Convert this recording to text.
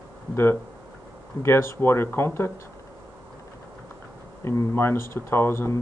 The gas-water contact in minus 2000.